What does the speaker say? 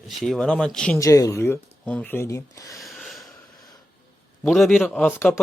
şeyi var ama Çince yazıyor. Onu söyleyeyim. Burada bir